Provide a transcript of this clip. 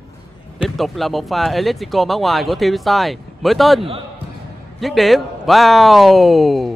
Tiếp tục là một pha Electrico ở ngoài của Team Style. Mới tên dứt điểm vào.